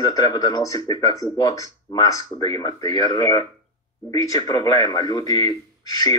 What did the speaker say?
Da treba da nosite kakvu god masku da imate, jer biće problema, ljudi šiju.